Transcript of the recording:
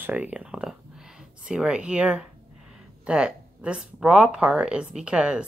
Show you again, hold on. See right here that this raw part is because